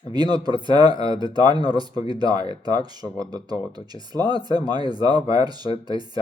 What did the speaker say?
Він от про це детально розповідає, так, що от до того-то числа це має завершитися.